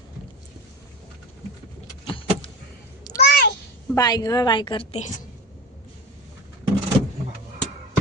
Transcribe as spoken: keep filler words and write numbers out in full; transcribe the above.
Bye ग, bye करते.